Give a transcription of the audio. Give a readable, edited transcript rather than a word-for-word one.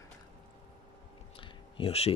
You'll see.